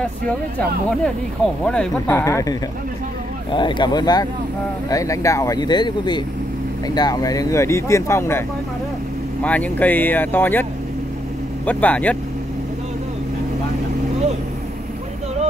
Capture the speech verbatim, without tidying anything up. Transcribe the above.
Sướng chả muốn đi khổ này vất vả. Đấy, cảm ơn bác. Đấy, lãnh đạo phải như thế chứ quý vị. Lãnh đạo này là người đi tiên phong này, mà những cây to nhất, vất vả nhất.